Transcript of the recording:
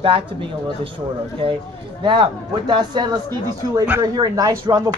Back to being a little bit shorter, okay? Now, with that said, let's give these two ladies right here a nice round of